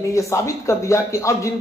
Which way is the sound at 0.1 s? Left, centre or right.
Left.